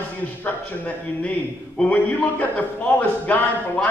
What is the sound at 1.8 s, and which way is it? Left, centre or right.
A man's voice, left.